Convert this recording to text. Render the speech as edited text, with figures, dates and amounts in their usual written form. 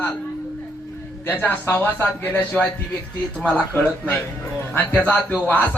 त्याच्या सहवासात गेल्याशिवाय ती व्यक्ती तुम्हाला कळत नाही आणि त्याचा तो वास.